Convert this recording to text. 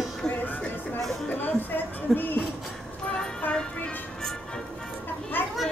Christmas, my true love said to me, partridge.